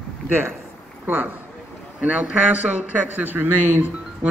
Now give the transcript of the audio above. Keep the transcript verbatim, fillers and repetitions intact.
Deaths plus. And El Paso, Texas remains one.